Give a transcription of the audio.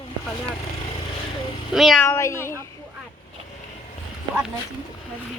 ขอเลือก มีนาวอะไรดี เอาปูอัด ปูอัดเลยชิ้นสุดท้ายดี